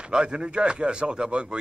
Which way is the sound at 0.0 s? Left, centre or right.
Right.